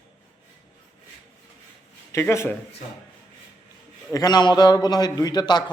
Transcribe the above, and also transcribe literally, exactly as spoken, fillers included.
ঠিক আছে? এখানে আমাদের আর মনে হয় দুইটা তাক।